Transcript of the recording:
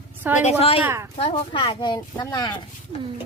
ซอยหัวข่า ซอยหัวข่าใส่น้ำหนา